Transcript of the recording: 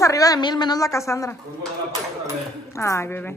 Arriba de 1000 menos la Cassandra. Ay, bebé.